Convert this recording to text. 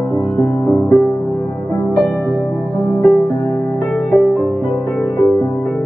(no speech)